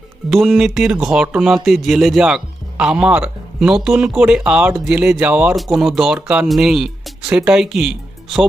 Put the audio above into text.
দুর্নীতির ঘটনাতে জেলে যাক, আমার নতুন করে আর জেলে যাওয়ার কোনো দরকার নেই, সেটাই কি?